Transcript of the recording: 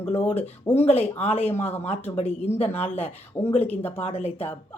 உங்களை ஆலயமாக மாற்றும்படி இந்த நாளில் உங்களுக்கு இந்த பாடலை.